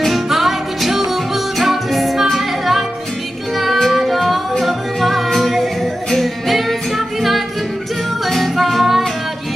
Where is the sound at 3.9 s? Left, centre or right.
Centre.